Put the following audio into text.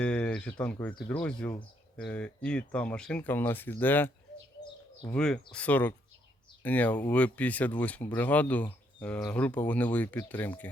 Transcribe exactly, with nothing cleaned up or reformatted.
Чи танковий підрозділ. Е, І та машинка у нас йде в сорок, ні, в п'ятдесят восьму бригаду, е, група вогневої підтримки.